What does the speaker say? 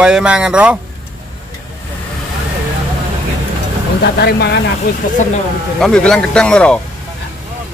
Wae mangan ro. Wong cacare mangan aku wis pesen kok. Kon bilang gedang to, Ro?